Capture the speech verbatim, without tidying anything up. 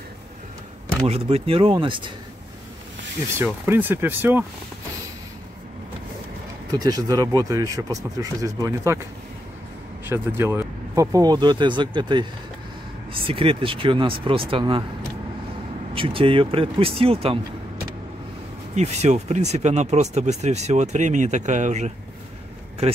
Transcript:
Может быть, неровность. И все. В принципе, все. Тут я сейчас доработаю еще, посмотрю, что здесь было не так. Сейчас доделаю. По поводу этой, этой секреточки у нас просто она... Чуть я ее приотпустил там. И все. В принципе, она просто быстрее всего от времени такая уже.